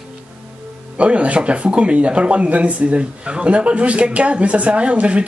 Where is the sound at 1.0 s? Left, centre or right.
Right.